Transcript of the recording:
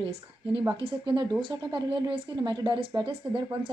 Raise का, यानी बाकी सब के अंदर दो सेट है पैरेलल रेज के, नेमेटोडायरस बैटस के अंदर वन।